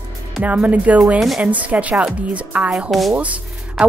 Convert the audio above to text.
Now I'm going to go in and sketch out these eye holes. I